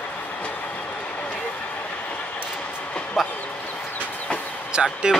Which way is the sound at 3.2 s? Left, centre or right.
Centre.